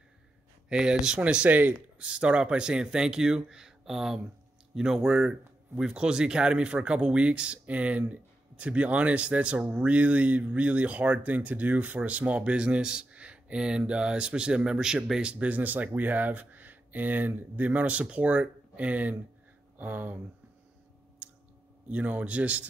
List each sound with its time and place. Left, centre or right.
0.7 s speech: centre
2.0 s speech: centre; by 20.2 s right
21.2 s a sound: right
21.8 s speech: right